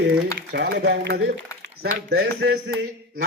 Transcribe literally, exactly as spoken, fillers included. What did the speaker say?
చాలా బాగున్నది సార్. దయచేసి.